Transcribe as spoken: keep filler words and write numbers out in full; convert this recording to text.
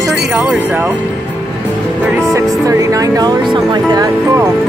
thirty dollars though. thirty-six, thirty-nine dollars, something like that. Cool.